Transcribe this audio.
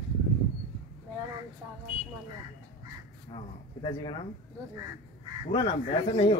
मेरा नाम सागर कुमार नाथ। हाँ, पिताजी का नाम? दूधनाथ। पूरा नाम ऐसा नहीं।